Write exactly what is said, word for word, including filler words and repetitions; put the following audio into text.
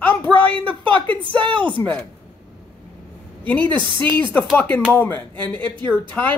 I'm Brian the fucking salesman. You need to seize the fucking moment. And if your time